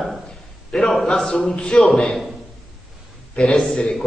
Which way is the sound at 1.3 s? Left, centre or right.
Centre.